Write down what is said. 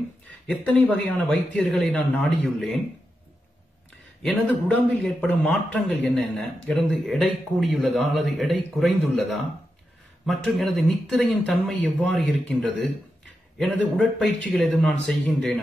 எத்தனை வகையான வைத்தியர்களை நான் நாடியுள்ளேன், எனது உடம்பில் ஏற்படும் மாற்றங்கள் என்னென்ன, எனது எடை கூடியுள்ளதா அல்லது எடை குறைந்துள்ளதா, மற்றும் எனது நித்திரையின் தன்மை எவ்வாறு இருக்கின்றது, எனது உடற்பயிற்சிகள் எதுவும் நான் செய்கின்றேன்.